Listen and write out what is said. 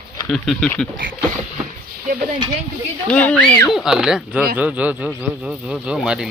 તે બધાને thank you કીધું. અલે, જો જો જો જો જો જો જો જો મારી.